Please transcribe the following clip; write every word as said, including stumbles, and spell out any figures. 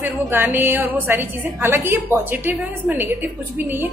फिर वो गाने और वो सारी चीजें, हालांकि ये पॉजिटिव है, इसमें नेगेटिव कुछ भी नहीं है।